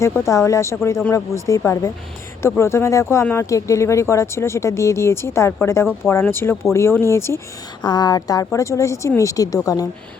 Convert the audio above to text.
থেকো, তাহলে আশা করি তোমরা বুঝতেই পারবে। তো প্রথমে দেখো আমার কেক ডেলিভারি করার ছিল, সেটা দিয়ে দিয়েছি। তারপরে দেখো পড়ানো ছিল, পড়িয়েও নিয়েছি। আর তারপরে চলে এসেছি মিষ্টির দোকানে।